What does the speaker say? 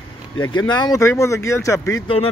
Y aquí andamos, traímos aquí al Chapito, una